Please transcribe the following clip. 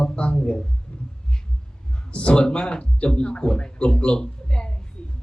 ตั้งอยู่ ส่วนมากจะมีขวดกลมๆ